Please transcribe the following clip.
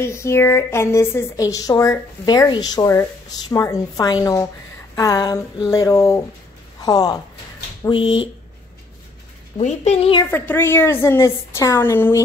Here, and this is a short, very short Smart and Final little haul. We've been here for 3 years in this town, and we